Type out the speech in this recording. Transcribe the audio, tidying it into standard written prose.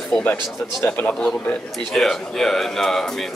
Fullback stepping up a little bit these days. Yeah, and I mean,